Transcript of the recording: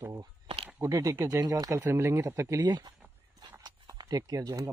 तो good day, take care, जय हिंद। कल फिर मिलेंगे, तब तक के लिए टेक केयर, जय हिंद।